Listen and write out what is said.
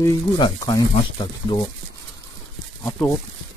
類ぐらい買いましたけど、あと、